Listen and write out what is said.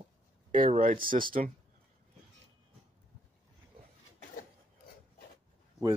Air ride system with